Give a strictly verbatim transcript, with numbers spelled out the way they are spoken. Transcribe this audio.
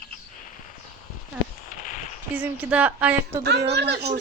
Heh. Bizimki de ayakta duruyor ama.